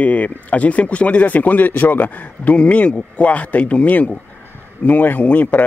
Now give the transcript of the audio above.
A gente sempre costuma dizer assim, quando joga domingo, quarta e domingo, não é ruim.